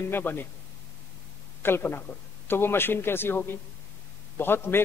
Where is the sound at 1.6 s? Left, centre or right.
Left.